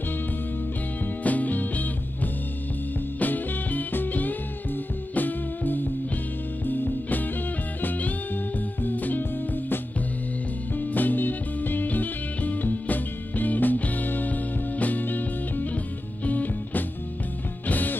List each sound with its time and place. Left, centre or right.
1.2 s music: left
3.2 s music: left
8.8 s music: left
10.8 s music: left